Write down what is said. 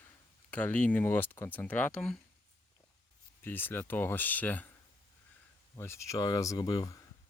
Калійним ростконцентратом. Після того ще ось вчора зробив.